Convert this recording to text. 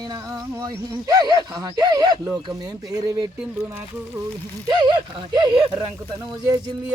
లోకమేం పేరు పెట్టిండ్రు నాకు, రంకుతనము చేసింది.